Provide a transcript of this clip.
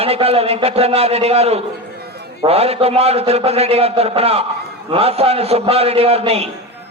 అనికల్ల వెంకటరంగారెడ్డి గారు వారి కుమారుడు తిరుపతి రెడ్డి గారి తరపున మాసాని సుబ్బారెడ్డి గారిని.